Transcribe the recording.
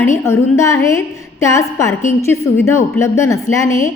आणि अरुंद आहेत. त्यास पार्किंगची सुविधा उपलब्ध नसल्याने.